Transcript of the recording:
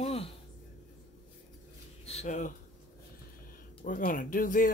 So we're going to do this.